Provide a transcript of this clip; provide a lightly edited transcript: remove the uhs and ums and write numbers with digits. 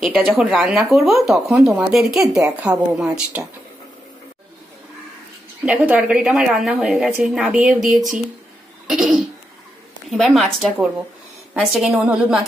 এটা যখন রান্না করব তখন তোমাদেরকে দেখাবো মাছটা। দেখো তরকারিটা আমার রান্না হয়ে গেছে, নাবিয়েও দিয়েছি। এবার মাছটা করব। মাছটাকে নুন হলুদ মাখিয়ে।